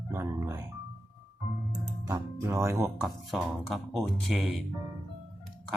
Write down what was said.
นั่นไง ตับ106กับ2ครับโอเค